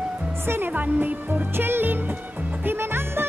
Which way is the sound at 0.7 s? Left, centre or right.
Right.